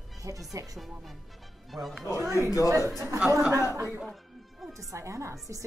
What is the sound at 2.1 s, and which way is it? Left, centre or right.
Speech, right.